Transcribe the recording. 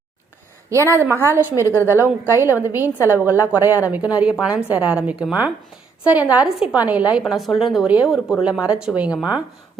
ஏன்னா அது மகாலட்சுமி இருக்கிறதால உங்கள் கையில் வந்து வீண் செலவுகள்லாம் குறைய ஆரம்பிக்கும், நிறைய பணம் சேர ஆரம்பிக்குமா. சரி, அந்த அரிசி பானையில் இப்போ நான் சொல்கிற இந்த ஒரே ஒரு பொருளை மறைச்சி வைங்கம்மா.